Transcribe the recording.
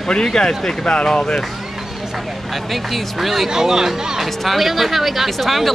What do you guys think about all this? I think he's really old, and it's time to We don't know how he got so it's time to